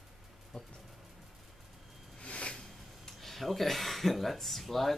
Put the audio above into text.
What? Okay, let's fly.